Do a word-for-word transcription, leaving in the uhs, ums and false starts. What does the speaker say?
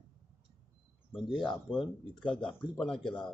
म्हणजे आपण इतका गाफीलपणा केला.